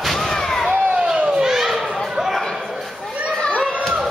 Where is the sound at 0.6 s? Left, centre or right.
Right.